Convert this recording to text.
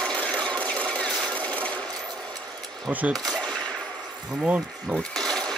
Oh shit. Come on, no.